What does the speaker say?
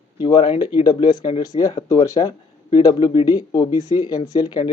UR and EWS ಕ್ಯಾಂಡಿಡೇಟ್ಸ್ಗೆ 10 ವರ್ಷ, PWBD, OBC, NCL candidate.